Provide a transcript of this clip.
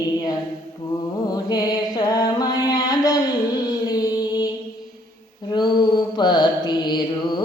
ಪೂಜೆ ಸಮಯದಲ್ಲಿ ರೂಪತಿರು.